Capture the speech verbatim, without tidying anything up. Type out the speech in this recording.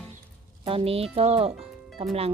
ตอนนี้ก็กำลัง